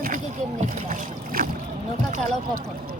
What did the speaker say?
থেকে কেমনে এখানে আসো? নৌকা চালাও কখন?